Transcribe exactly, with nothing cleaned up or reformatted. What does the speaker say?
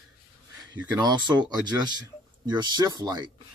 You can also adjust your shift light.